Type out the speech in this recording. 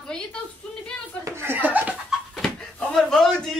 ई तो सुनबे न करै छै। हमर भौजी।